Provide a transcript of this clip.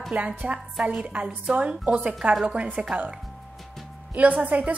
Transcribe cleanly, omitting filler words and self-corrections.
Plancha, salir al sol o secarlo con el secador. Los aceites